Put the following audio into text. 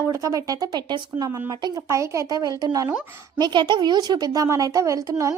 ఉడకబెట్టి అయితే పెట్టేసుకున్నాం అనమాట. ఇంకా పైకి అయితే వెళ్తున్నాను, మీకైతే వ్యూ చూపిద్దామని అయితే వెళ్తున్నాను.